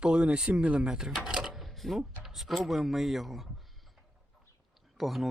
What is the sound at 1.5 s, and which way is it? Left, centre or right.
Speech, centre.